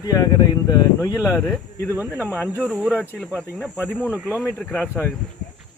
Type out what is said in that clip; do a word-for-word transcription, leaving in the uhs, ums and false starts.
ஆகிற இந்த நொய்யலாறு இது வந்து நம்ம அஞ்சூர் ஊராட்சியில் பார்த்தீங்கன்னா பதிமூணு கிலோமீட்டர் கிராஸ் ஆகுது.